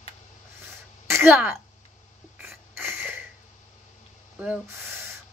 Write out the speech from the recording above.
God. Well.